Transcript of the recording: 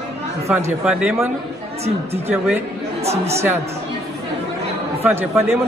Ny fandriampahalemana tsy midika hoe tsy misy ady. Ny fandriampahalemana.